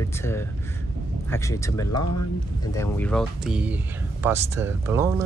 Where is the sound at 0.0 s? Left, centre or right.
Centre.